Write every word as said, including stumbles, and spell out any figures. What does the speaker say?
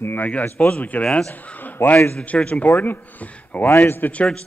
I, I suppose we could ask, why is the church important? Why is the church